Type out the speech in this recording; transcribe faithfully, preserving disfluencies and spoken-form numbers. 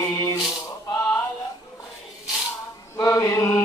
Gopala Govinda.